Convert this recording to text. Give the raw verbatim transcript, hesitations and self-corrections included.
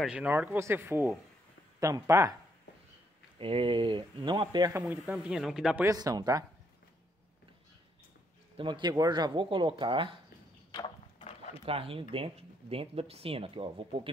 Na hora que você for tampar, é, não aperta muito a tampinha não, que dá pressão, tá? Então aqui agora eu já vou colocar o carrinho dentro, dentro da piscina. Aqui, ó. Vou pôr aqui.